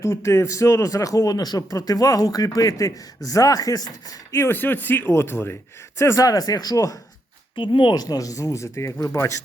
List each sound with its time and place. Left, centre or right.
0.0 s speech: left
4.4 s speech: left
6.0 s speech: left
7.9 s speech: left